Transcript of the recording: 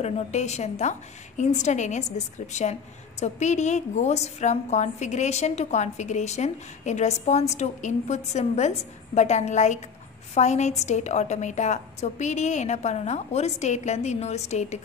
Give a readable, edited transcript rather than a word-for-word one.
ஒரு நொட்டேஷன் தான் instantaneous description. So PDA goes from configuration to configuration in response to input symbols, but unlike finite state automata. So PDA என்ன பண்ணுன்னா ஒரு ஸ்டேட்லேருந்து இன்னொரு ஸ்டேட்டுக்கு.